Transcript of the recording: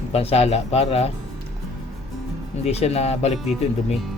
Pansala para hindi siya nabalik dito yung dumi.